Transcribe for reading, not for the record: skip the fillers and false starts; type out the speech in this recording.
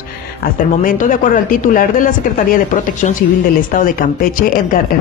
Hasta el momento, de acuerdo al titular de la Secretaría de Protección Civil del Estado de Campeche, Edgar